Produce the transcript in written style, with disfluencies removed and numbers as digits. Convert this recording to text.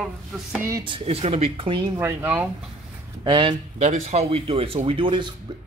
The seat is going to be clean right now, and that is how we do it. So we do this.